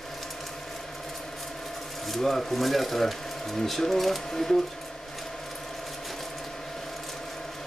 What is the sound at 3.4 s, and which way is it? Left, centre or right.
Speech, centre.